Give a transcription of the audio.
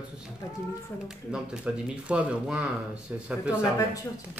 Pas 10 000 fois non plus. Non, peut-être pas 10 000 fois, mais au moins ça peut servir. La peinture, tiens.